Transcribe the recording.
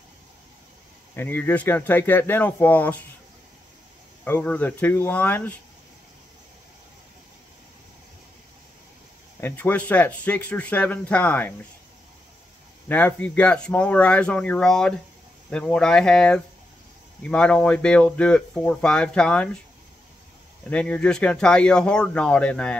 And you're just going to take that dental floss over the two lines and twist that 6 or 7 times. Now, if you've got smaller eyes on your rod than what I have, you might only be able to do it 4 or 5 times. And then you're just going to tie you a hard knot in that.